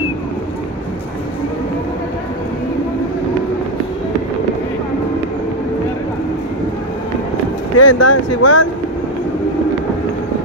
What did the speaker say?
Tienda, es igual.